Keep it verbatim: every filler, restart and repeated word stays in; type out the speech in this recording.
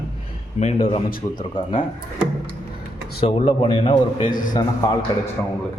Main door அமைச்சு கொடுத்துருக்காங்க. So உள்ளே போனீங்கன்னா ஒரு ஸ்பேசியஸான ஹால் கிடச்சிரும் உங்களுக்கு.